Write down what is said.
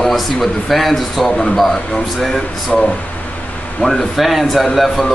I want to see what the fans is talking about, you know what I'm saying? So one of the fans had left a little.